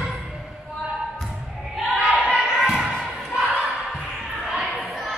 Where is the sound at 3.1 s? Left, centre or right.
Centre.